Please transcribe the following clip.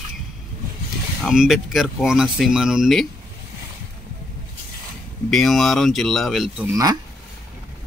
అంబేద్కర్ కోనసీమ నుండి భీమవరం జిల్లా వెళ్తున్న.